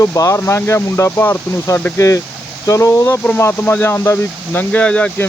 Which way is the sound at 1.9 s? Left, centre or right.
Left.